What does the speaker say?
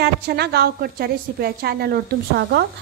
अर्चना गावाकडच्या रेसिपी या चॅनलवर तुमचं स्वागत.